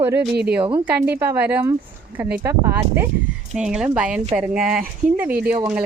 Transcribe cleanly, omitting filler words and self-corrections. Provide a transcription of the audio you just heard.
ஒரு வீடியோவும் கண்டிப்பாக வரும். கண்டிப்பாக பார்த்து நீங்களும் பயன்பெறுங்க. இந்த வீடியோ உங்களுக்கு.